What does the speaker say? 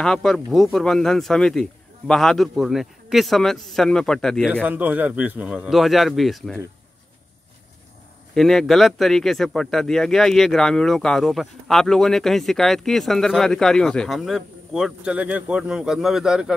यहाँ पर भू प्रबंधन समिति बहादुरपुर ने किस समय सन में पट्टा दिया गया? सन 2020 में हुआ। 2020 में इन्हें गलत तरीके से पट्टा दिया गया, ये ग्रामीणों का आरोप है। आप लोगों ने कहीं शिकायत की इस संदर्भ में अधिकारियों से? हमने कोर्ट चले गए, कोर्ट में मुकदमा भी दायर कर।